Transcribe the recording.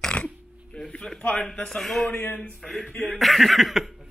Okay, Philippine, Thessalonians, Philippians.